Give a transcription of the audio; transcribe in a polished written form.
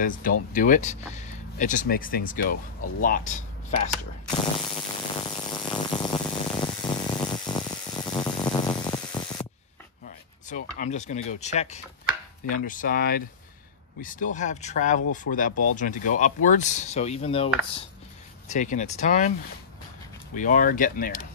Don't do it. It just makes things go a lot faster. All right, so I'm just gonna go check the underside. We still have travel for that ball joint to go upwards, so even though it's taking its time, we are getting there.